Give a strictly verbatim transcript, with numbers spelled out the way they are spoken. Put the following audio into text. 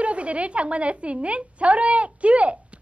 비데를 장만할 수 있는 절호의 기회!